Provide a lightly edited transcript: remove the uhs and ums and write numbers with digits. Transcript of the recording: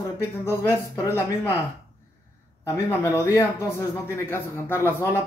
Se repiten dos veces, pero es la misma melodía, entonces no tiene caso cantarla sola.